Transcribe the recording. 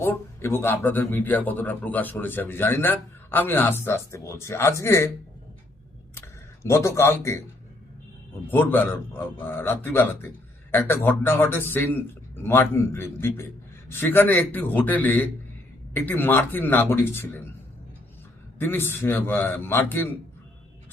এবং আপনাদের মিডিয়া কতটা প্রকাশ করেছে আমি জানি না, আমি আস্তে আস্তে বলছি। আজকে গতকালকে ভোরবেলা, রাত্রিবেলাতে একটা ঘটনা ঘটে সেন্ট মার্টিন দ্বীপে। সেখানে একটি হোটেলে একটি মার্কিন নাগরিক ছিলেন, তিনি মার্কিন।